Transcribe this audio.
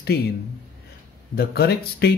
The correct statement.